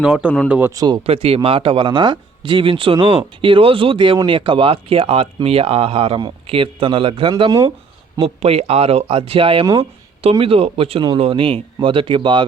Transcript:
నోట నుండి వచ్చు ప్రతి మాట వలన జీవించును. ఈరోజు దేవుని యొక్క వాక్య ఆత్మీయ ఆహారము కీర్తనల గ్రంథము 36వ అధ్యాయము 9వ వచనంలోని మొదటి భాగం.